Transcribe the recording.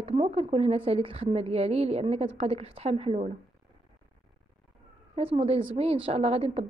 كنكون هنا ساليت الخدمة ديالي لأن كتبقى ديك الفتحة محلولة. هاد موديل زوين، ان شاء الله غادي نطبق.